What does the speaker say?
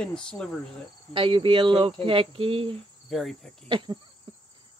Slivers that you Are you being a little can't taste them. picky? Very picky.